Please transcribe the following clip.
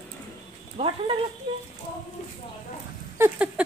बहुत ठंडक लगती है।